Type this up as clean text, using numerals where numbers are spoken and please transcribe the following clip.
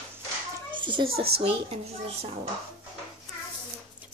This is the sweet and this is the sour.